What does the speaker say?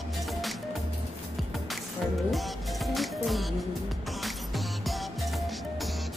For me and for you.